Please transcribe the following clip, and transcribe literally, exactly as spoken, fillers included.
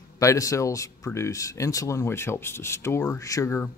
Beta cells produce insulin, which helps to store sugar.